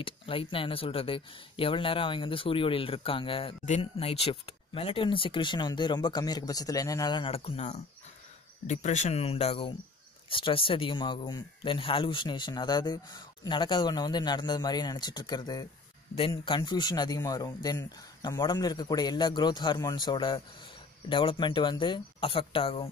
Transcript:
லைட்னா என்ன சொல்கிறது, எவ்வளோ நேரம் அவங்க வந்து சூரிய ஒளியில் இருக்காங்க. Then night shift. Melatonin secretion வந்து ரொம்ப கம்மியாக இருக்க பட்சத்தில் என்னென்னலாம் நடக்கும்னா, டிப்ரெஷன் உண்டாகும், ஸ்ட்ரெஸ் அதிகமாகும், தென் ஹாலூசினேஷன், அதாவது நடக்காத ஒன்றை வந்து நடந்தது மாதிரியே நினச்சிட்டு இருக்கிறது, தென் கன்ஃபியூஷன் அதிகமாக வரும், தென் நம்ம உடம்புல இருக்கக்கூடிய எல்லா க்ரோத் ஹார்மோன்ஸோட டெவலப்மெண்ட் வந்து அஃபெக்ட் ஆகும்.